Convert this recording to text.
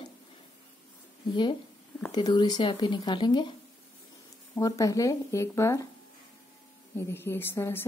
ये इतनी दूरी से आप ये निकालेंगे और पहले एक बार ये देखिए इस तरह से।